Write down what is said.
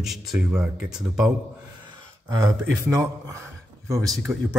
To get to the bolt. But if not, you've obviously got your